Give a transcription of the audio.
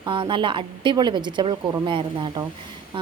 നല്ല അടിപൊളി വെജിറ്റബിൾ കുറുമയായിരുന്നു കേട്ടോ.